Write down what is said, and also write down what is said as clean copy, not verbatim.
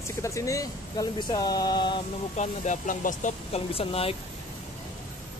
Sekitar sini kalian bisa menemukan ada pelang bus stop, kalian bisa naik.